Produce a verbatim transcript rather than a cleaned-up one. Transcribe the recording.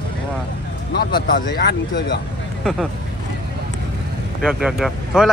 Đúng rồi. Nót vào tờ giấy ăn cũng chơi được. Được được được. Thôi lại.